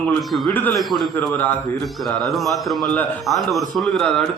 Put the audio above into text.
உங்களுக்கு விடுதலை கொடுக்கிறவராக இருக்கிறார். அது மாத்திரமல்ல, ஆண்டவர் சொல்லுகிறார். அடுத்த